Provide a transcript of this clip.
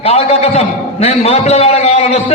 కాళకసం నేను మగపిల్లగాడ కావాలని వస్తే.